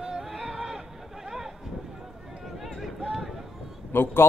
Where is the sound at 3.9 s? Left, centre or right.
Left.